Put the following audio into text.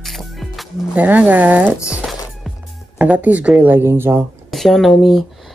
Then I got these gray leggings, y'all. If y'all know me,